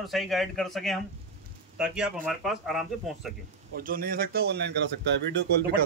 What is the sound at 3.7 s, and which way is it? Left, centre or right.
Speech, right.